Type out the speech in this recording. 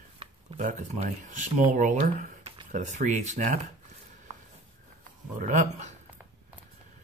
Go back with my small roller. Got a 3/8 nap. Load it up.